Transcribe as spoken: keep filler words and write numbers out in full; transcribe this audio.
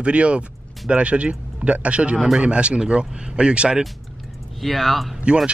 Video of that I showed you? That I showed you. Remember him asking the girl, "Are you excited?" Yeah. You want to?